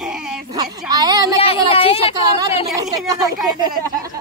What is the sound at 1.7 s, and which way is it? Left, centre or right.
Speech, centre.